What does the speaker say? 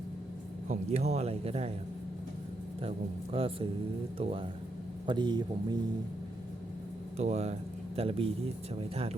ของยี่ห้ออะไรก็ได้ครับ แต่ผมก็ซื้อตัวพอดีผมมี ตัวจาระบีที่ใช้ทา